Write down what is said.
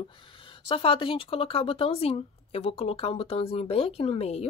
Só falta a gente colocar o botãozinho. Eu vou colocar um botãozinho bem aqui no meio.